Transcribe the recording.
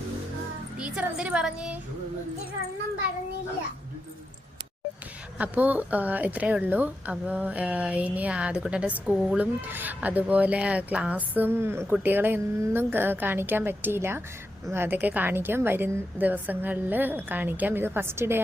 Teacher എന്തിനു പറഞ്ഞേ? ടീച്ചറൊന്നും പറഞ്ഞില്ല. അപ്പോൾ ഇത്രയേ ഉള്ളൂ. അപ്പോൾ ഇനി ആദ്യക്കുട്ടന്റെ സ്കൂളും അതുപോലെ ക്ലാസ്സും കുട്ടികളെ ഒന്നും കാണിക്കാൻ പറ്റിയില്ല. അതൊക്കെ കാണിക്കാം, വരും ദിവസങ്ങളിൽ കാണിക്കാം. ഇത് ഫസ്റ്റ് ഡേ.